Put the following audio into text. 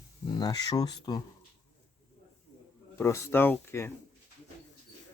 На шосту. Проставки.